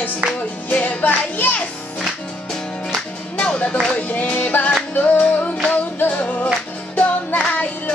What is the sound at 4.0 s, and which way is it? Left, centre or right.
Music, left.